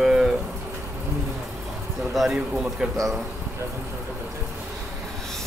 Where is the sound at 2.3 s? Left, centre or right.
Centre.